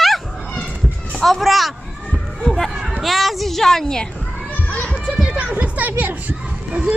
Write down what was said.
Dobra. Ja na zjeżdżalnię. Ale poczekaj tam, że staję pierwszy.